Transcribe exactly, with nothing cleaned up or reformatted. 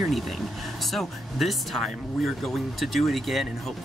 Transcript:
Anything. So this time we are going to do it again and hope.